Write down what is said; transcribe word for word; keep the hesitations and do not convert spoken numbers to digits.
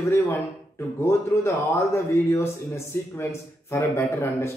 Everyone to go through the all the videos in a sequence for a better understanding.